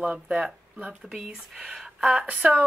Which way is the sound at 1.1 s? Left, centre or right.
Centre.